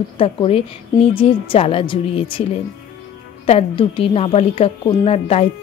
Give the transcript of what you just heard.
হত্যা করে নিজের জ্বালা জুড়িয়েছিলেন। তার দুটি নাবালিকা কন্যার দায়িত্ব।